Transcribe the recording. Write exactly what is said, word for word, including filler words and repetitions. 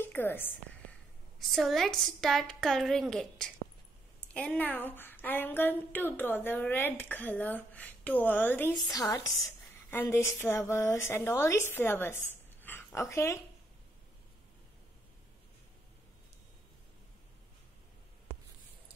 Stickers. So let's start coloring it. And now I am going to draw the red color to all these hearts and these flowers and all these flowers. Okay?